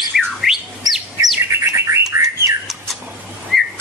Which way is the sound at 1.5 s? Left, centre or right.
Right.